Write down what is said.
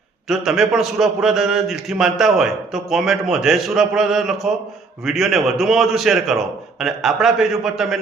જો તમે પણ સુરાપુરા દાદાને દિલથી માનતા હોય તો કોમેન્ટમાં જય સુરાપુરા દાદા લખો, વિડીયોને વધુમાં વધુ શેર કરો અને આપણા પેજ ઉપર તમે.